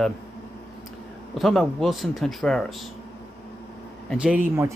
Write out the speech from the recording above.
We're talking about Willson Contreras and J.D. Martinez.